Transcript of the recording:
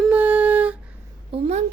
Uma.